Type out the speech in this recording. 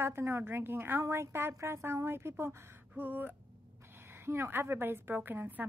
About the no drinking. I don't like bad press. I don't like people who, you know, everybody's broken in some